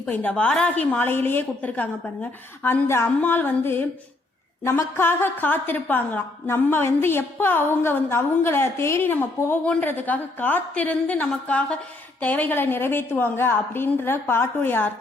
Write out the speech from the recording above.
இப்போ இந்த வாராகி மாலையிலேயே கொடுத்துருக்காங்க பாருங்க. அந்த அம்மாள் வந்து நமக்காக காத்திருப்பாங்களாம். நம்ம வந்து எப்போ அவங்க வந்து அவங்கள தேடி நம்ம போவோன்றதுக்காக காத்திருந்து நமக்காக தேவைகளை நிறைவேற்றுவாங்க அப்படின்ற பாட்டுடைய.